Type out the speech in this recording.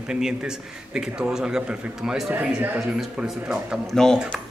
Pendientes de que todo salga perfecto. Maestro, felicitaciones por este trabajo tan bonito. No.